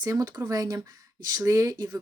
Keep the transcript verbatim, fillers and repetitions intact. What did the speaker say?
Цим откровенням йшли і